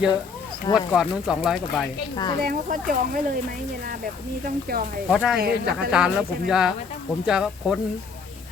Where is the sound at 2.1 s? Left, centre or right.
Centre.